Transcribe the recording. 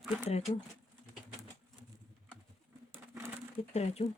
Під третю. Під третю.